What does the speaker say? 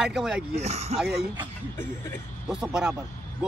Height कम हो जाएगी। ये आगे जाइए दोस्तों, बराबर।